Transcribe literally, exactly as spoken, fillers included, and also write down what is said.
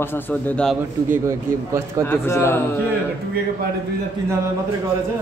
प्रश्न सोध्यो त अब टुकेको के कस कति खुसी लाग्यो? के टुकेको पार्टी दुईजना तिनजना मात्रै गरेछ।